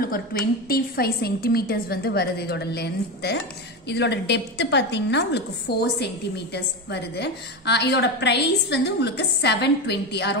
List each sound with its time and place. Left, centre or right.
0.0 s a woman's voice: left